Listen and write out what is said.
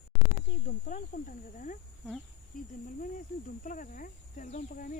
అది దుంపలు అనుకుంటాను కదా, ఈ దుంపల మీద వేసిన దుంపలు కదా, తెల్ల దుంప కానీ.